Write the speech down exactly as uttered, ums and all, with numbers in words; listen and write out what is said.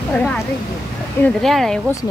इनु धेरै आएको।